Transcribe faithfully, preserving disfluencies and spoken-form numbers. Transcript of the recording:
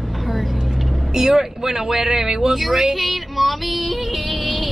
Hurricane. You're, bueno, wherever it was rain. Hurricane, mommy.